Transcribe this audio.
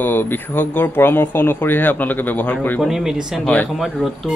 বিশেষজ্ঞৰ পৰামৰ্শ অনুসৰিহে আপোনালোকে ব্যৱহাৰ কৰিব। ওকণিৰ মেডিচিন দিয়াৰ সময়ত ৰ'দটো।